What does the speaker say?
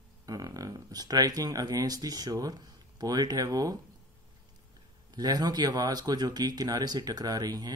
Striking against the shore. Poet है वो लहरों की आवाज को जो कि किनारे से टकरा रही हैं।